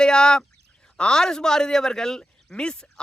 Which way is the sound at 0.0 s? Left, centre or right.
Centre.